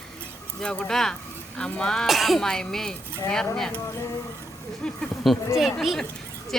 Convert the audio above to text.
ജോകുട്ടാ, അമ്മ അമ്മായിമ്മേ നീ അറിഞ്ഞ? ചെടി.